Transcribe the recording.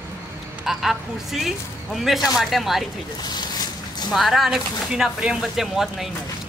આ ખુરશી હંમેશા માટે મારી થઈ જશે. મારા અને ખુશીના પ્રેમ વચ્ચે મોત નહીં નડે.